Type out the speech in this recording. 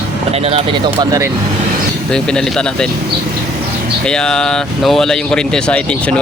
Try na natin itong pandarin. Ito yung pinalitan natin. Kaya nawawala yung kuryente sa high tension.